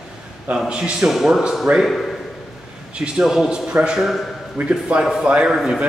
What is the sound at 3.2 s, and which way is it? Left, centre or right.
Speech, centre.